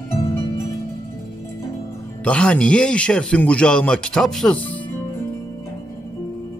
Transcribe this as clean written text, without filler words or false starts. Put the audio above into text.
Daha niye işersin kucağıma kitapsız?